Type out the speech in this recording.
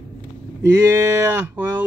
Yeah, well,